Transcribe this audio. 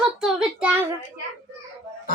তো বেটা।